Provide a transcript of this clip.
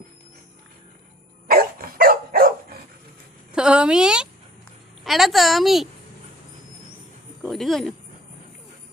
തോമി, എടാ തോമി, കൊരുകൊനു.